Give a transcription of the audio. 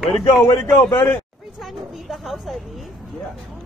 Way to go, Bennett. Every time you leave the house, I leave? Yeah.